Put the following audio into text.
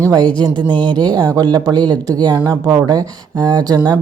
വൈജയന്തി നേരെ കൊല്ലപ്പള്ളിയിലെത്തുകയാണ്. അപ്പോൾ അവിടെ ചെന്ന്